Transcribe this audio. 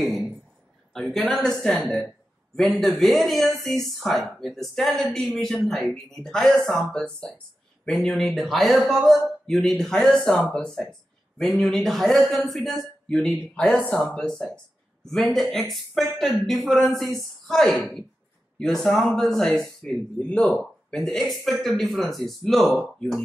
Again, now you can understand that when the variance is high, when the standard deviation high, we need higher sample size. When you need higher power, you need higher sample size. When you need higher confidence, you need higher sample size. When the expected difference is high, your sample size will be low. When the expected difference is low, you need